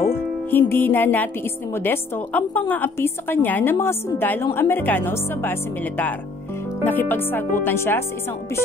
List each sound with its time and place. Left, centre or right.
0.1 s a woman's voice: centre